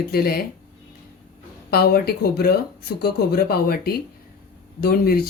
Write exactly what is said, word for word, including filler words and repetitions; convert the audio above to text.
घेतलेलं आहे. पाववाटी खोबरं, सुकं खोबरं पाववाटी, दोन मिरची.